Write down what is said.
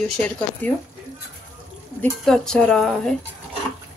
Share करती हूँ। दिख तो अच्छा रहा है।